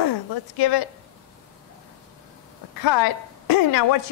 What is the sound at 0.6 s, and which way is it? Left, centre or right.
Speech, left.